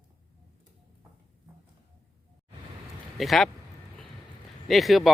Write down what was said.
นี่ครับ นี่คือบ่อ